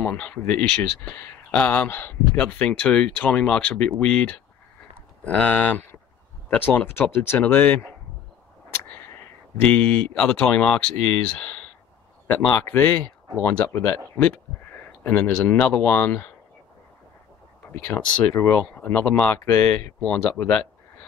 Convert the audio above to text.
With their issues. The other thing too, timing marks are a bit weird. That's lined up for top dead center there. The other timing marks is that mark there lines up with that lip, and then there's another one, probably can't see it very well, another mark there lines up with that.